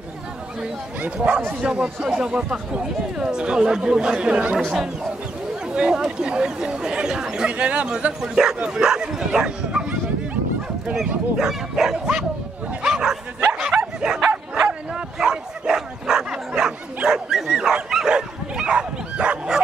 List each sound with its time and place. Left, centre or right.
1.0 s speech: right
2.0 s speech: centre
4.6 s speech: centre
11.3 s speech: centre
12.8 s bow-wow: centre
13.7 s bow-wow: right
14.5 s bow-wow: centre
17.5 s dog: centre